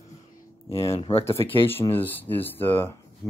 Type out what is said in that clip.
And rectification is the